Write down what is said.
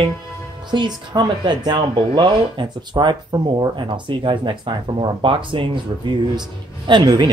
Please comment that down below and subscribe for more, and I'll see you guys next time for more unboxings, reviews, and movie news.